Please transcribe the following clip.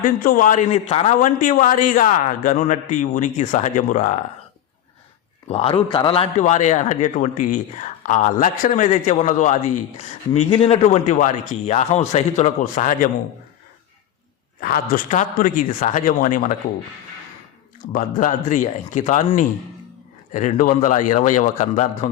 వారిని తన వంటి వారిగా గనునట్టి ఉనికి సహజమురా. వారు తనలాంటి వారే అనేటువంటి ఆ లక్షణం ఏదైతే ఉన్నదో అది మిగిలినటువంటి వారికి అహం సహితులకు సహజము, ఆ దుష్టాత్ముడికి ఇది సహజము అని మనకు భద్రాద్రి అంకితాన్ని 220వ కందార్థం.